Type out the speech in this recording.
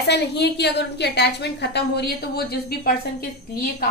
ऐसा नहीं है कि अगर उनकी अटैचमेंट खत्म हो रही है तो वो जिस भी पर्सन के लिए